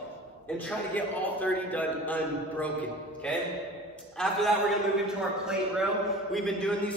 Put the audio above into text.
And try to get all 30 done unbroken, okay? After that, we're gonna move into our plate row. We've been doing these